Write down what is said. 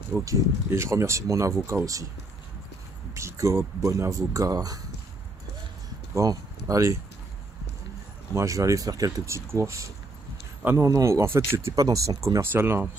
Ok, et je remercie mon avocat aussi. Big up, bon avocat. Bon, allez. Moi, je vais aller faire quelques petites courses. Ah non, non, en fait, c'était pas dans ce centre commercial-là.